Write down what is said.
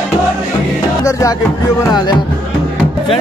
अंदर जाके वीडियो बना लिया।